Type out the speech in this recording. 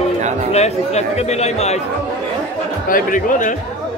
Flash fica melhor a imagem. Aí brigou, né?